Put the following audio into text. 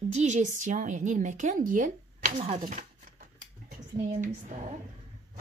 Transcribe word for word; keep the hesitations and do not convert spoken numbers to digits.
Digestion، يعني المكان ديال الهضم. شوف هنايا المسطره.